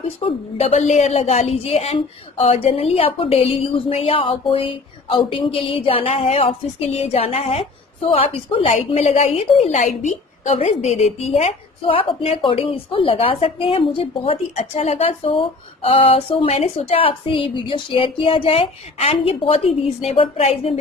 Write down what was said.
इसको double layer लगा लीजिए। एंड जनरली आपको डेली यूज में या कोई आउटिंग के लिए जाना है, ऑफिस के लिए जाना है, सो आप इसको लाइट में लगाइए तो ये लाइट भी कवरेज दे देती है। सो आप अपने अकॉर्डिंग इसको लगा सकते हैं। मुझे बहुत ही अच्छा लगा। सो मैंने सोचा आपसे ये वीडियो शेयर किया जाए एंड ये बहुत ही रीजनेबल प्राइस में।